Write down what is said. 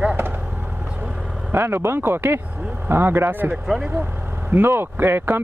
Ah, no banco aqui? Sim. Ah, gracias. ¿Electrónico? No, é.